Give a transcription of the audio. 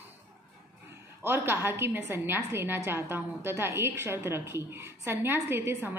और कहा कि मैं संन्यास लेना चाहता हूँ तथा एक शर्त रखी। संन्यास लेते समय।